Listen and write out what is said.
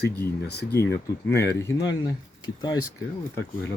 Сидіння. Сидіння тут не оригінальне, китайське, але так виглядає.